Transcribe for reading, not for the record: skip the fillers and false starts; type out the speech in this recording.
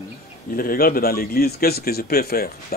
Il regarde dans l'église, qu'est-ce que je peux faire?